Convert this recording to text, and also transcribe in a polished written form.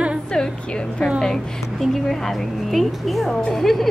So cute and perfect. Thank you for having me. Thank you.